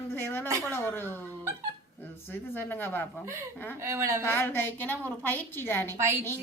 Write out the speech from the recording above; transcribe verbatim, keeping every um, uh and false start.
செய்வதில் கூட ஒரு இது சொல்லுங்க பாப்போம். ஆ? எவ்வளவு? கால் கைக்கெல்லாம் ஒரு பயிற்சி தானே. பயிற்சி.